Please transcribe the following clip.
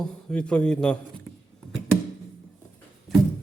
Відповідно.